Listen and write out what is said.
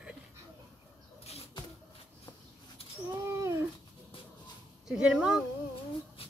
Sige mo.